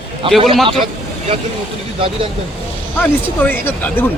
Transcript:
কেবলমাত্র যার জন্য নতুন কিছু দাবি রাখবেন? হ্যাঁ, নিশ্চিতভাবে। এটা দেখুন।